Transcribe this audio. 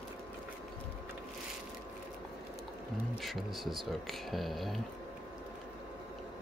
I'm sure this is okay.